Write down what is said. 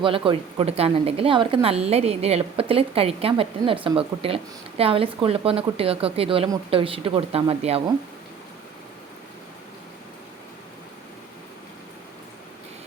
ഇതുപോലെ കൊടുക്കാന്നുണ്ടെങ്കിൽ അവർക്ക് നല്ല രീതിയിൽ എളുപ്പത്തിൽ കഴിക്കാൻ പറ്റുന്ന ഒരു സംഭവം. കുട്ടികൾ രാവിലെ സ്കൂളിൽ പോകുന്ന കുട്ടികൾക്കൊക്കെ ഇതുപോലെ മുട്ട ഒഴിച്ചിട്ട് കൊടുത്താൽ മതിയാവും.